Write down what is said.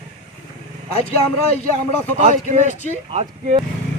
আজকে আমরা এই যে আমরা সবাই এখানে এসেছি। আজকে।